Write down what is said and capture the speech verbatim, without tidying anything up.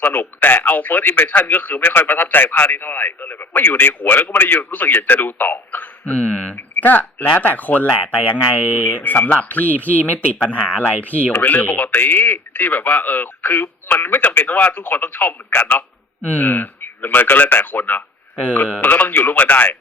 สนุกแต่เอา first impression ก็คือไม่ค่อยประทับใจภาคนี้เท่าไหร่ก็เลยแบบไม่อยู่ในหัวแล้วก็ไม่ได้รู้สึกอยากจะดูต่อ อืม ก็แล้วแต่คนแหละแต่ยังไงสำหรับพี่พี่ไม่ติดปัญหาอะไรพี่โอเค เป็นเรื่องปกติที่แบบว่าเออ คือมันไม่จำเป็นว่าทุกคนต้องชอบเหมือนกันเนาะ อืม เออมันก็แล้วแต่คนเนาะ เออ มันก็ต้องอยู่ร่วมกันได้